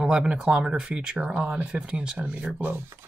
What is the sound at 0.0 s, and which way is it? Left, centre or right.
Speech, centre.